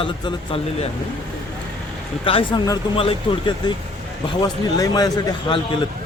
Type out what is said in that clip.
चालत चालत चाललेले आहे. तर काय सांगणार तुम्हाला एक थोडक्यात, एक भावासनी लय माझ्यासाठी हाल केलं.